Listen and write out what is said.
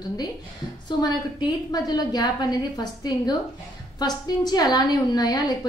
so మనకు teeth మధ్యలో gap అనేది first thing, first నుంచి అలానే ఉన్నాయా లేకపోతే